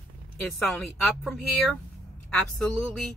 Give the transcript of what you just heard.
It's only up from here. Absolutely.